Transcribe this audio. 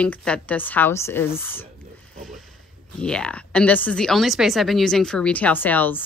Think that this house is, yeah. And this is the only space I've been using for retail sales.